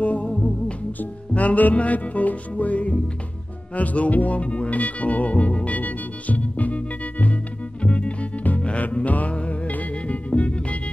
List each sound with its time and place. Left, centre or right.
0.0 s music: left
1.3 s speech: left
5.8 s music: left